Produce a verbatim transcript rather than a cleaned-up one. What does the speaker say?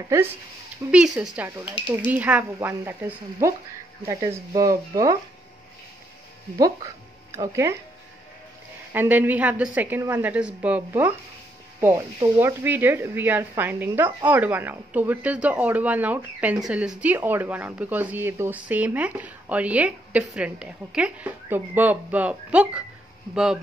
Is B से start हो रहा है। तो we have one that is book, that is b b book, okay, and then we have the second one that is b b ball. So what we did, we are finding the odd one out. So what is the odd one out? Pencil is the odd one out because ये दो same है और ये different है, okay. तो b b book, b.